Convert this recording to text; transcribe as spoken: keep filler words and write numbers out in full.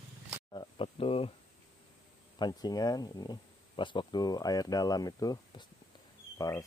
Apa tuh pancingan ini pas waktu air dalam itu, pas, pas.